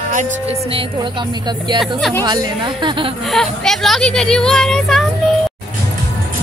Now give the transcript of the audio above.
आज इसने थोड़ा कम मेकअप किया है तो संभाल लेना। मैं व्लॉग ही कर रही हूँ, आ रहा है सामने।